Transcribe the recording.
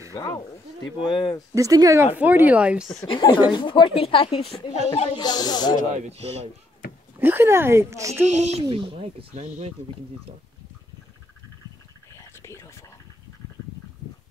Tipo es. This thing I got 40 lives. Sorry. 40 lives. It's your life, it's your life. Look at that. It's still moving. Be quiet, it's not going we can see it. Yeah, it's beautiful.